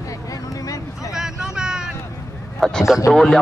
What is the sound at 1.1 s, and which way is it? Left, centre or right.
Vehicle, centre.